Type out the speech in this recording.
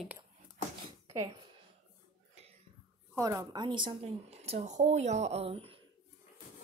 Okay. Hold up. I need something to hold y'all up.